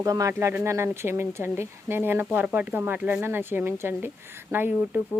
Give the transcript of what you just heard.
మాట్లాడినా నన్ను క్షమించండి. నేను ఏమైనా పొరపాటుగా మాట్లాడినా నన్ను క్షమించండి. నా యూట్యూబ్.